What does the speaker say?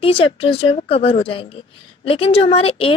Chapters जो है वो कवर हो जाएंगे। लेकिन जो हमारे 8